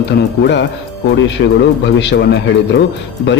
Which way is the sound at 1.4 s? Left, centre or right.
Left.